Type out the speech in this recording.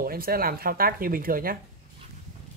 Em sẽ làm thao tác như bình thường nhé.